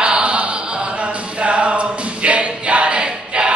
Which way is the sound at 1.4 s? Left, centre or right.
Right.